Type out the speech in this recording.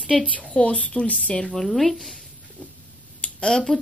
Sunteți hostul serverului.